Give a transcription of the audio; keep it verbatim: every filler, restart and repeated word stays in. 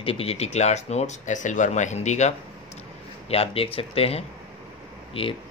P G T class notes S L Verma Hindi का, ये आप देख सकते हैं। ये।